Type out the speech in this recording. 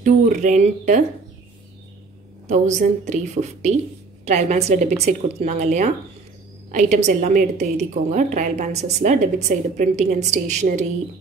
To rent 1350. Trial பேலன்ஸில் debit side கொடுத்துருந்தாங்க இல்லையா? Items எல்லாமே எடுத்து எழுதிக்கோங்க. Trial பேலன்சஸில் debit side printing and stationery.